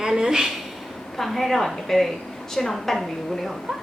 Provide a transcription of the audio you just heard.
เลย ฟังให้หลอนกันไปเลยชื่อน้องปั่นวิวนึกออกปะ